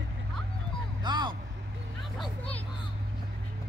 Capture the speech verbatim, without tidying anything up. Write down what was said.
Down.